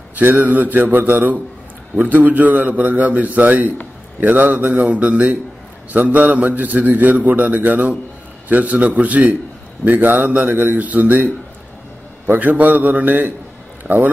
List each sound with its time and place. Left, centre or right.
0.1 s speech: right
12.4 s speech: right